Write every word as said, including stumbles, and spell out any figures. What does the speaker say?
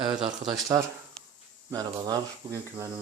Evet arkadaşlar, merhabalar. Bugünkü menümüz.